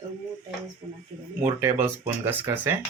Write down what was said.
3 table spoon ಹಾಕಿದ್ದೀನಿ. 3 table spoon ಗಸಗಸೆ.